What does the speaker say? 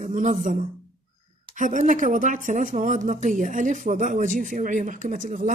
منظمة. هب أنك وضعت ثلاث مواد نقية ألف وباء وجيم في أوعية محكمة الإغلاق.